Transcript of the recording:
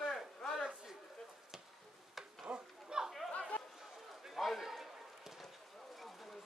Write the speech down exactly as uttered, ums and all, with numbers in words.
Краљевски! Ајде!